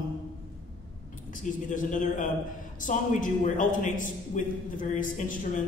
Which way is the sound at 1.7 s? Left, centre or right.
Left.